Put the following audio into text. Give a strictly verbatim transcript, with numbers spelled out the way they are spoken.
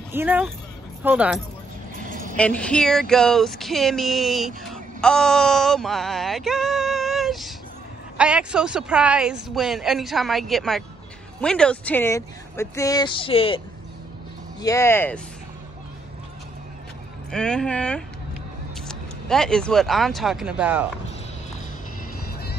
You know, hold on. And here goes Kimmy. Oh my gosh. I act so surprised when anytime I get my windows tinted, but this shit, yes. Mm-hmm. That is what I'm talking about.